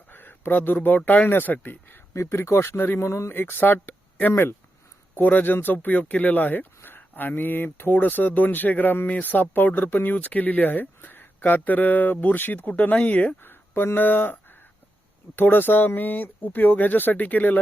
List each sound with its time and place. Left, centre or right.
0.1 s speech: left
3.1 s speech: left
3.3 s speech: left
5.1 s speech: left
13.4 s speech: left
15.4 s speech: left